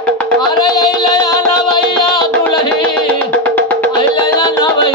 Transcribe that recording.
अरे अइलया नवैया दुलही, अइलया।